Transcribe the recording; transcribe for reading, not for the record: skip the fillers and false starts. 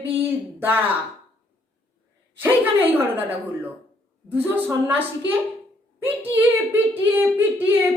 দ্বারা, সেইখানে এই ঘটনাটা ঘটলো। দুজন সন্ন্যাসীকে পিটিয়ে পিটিয়ে পিটিয়ে।